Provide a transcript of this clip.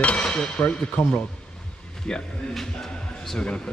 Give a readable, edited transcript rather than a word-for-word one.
That broke the conrod. Yeah. So we're going to put